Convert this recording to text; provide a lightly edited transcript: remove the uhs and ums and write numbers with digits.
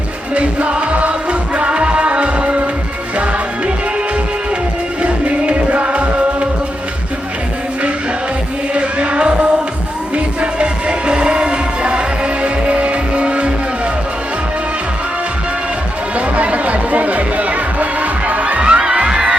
ไม่รอพวกเรา จากนี้ แค่มีเรา ทุกคืนไม่เคยเงียบเหงา มีเธอเป็นเสียงเพลงในใจ ต้องการทักทายทุกคนเลย